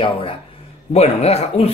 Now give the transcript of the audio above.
Hora. Bueno, me baja un